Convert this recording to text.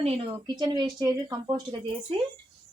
నేను kitchen wastage కంపోస్ట్గా చేసి.